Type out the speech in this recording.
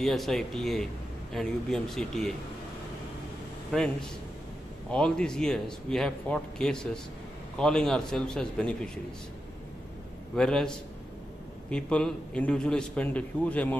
ESI TA and UBMC TA. Friends, all these years we have fought cases calling ourselves as beneficiaries, whereas people individually spend a huge amount.